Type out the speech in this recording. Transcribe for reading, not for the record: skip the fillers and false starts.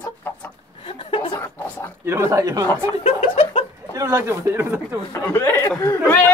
이러면서 삭제 못해. 이러면서 삭제 못해. 왜? 왜?